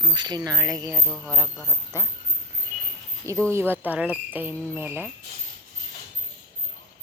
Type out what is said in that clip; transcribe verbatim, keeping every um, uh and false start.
Mostly ನಾಳೆಗೆ ಅದು ಹೊರಗೆ ಬರುತ್ತೆ. ಇದು ಇವತ್ತು ಅರಳುತ್ತೆ ಇನ್ಮೇಲೆ.